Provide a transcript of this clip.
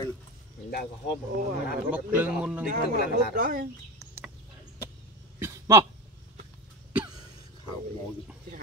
ដើរក្រហម បុកភ្លើងមុននឹង មក ខោមក។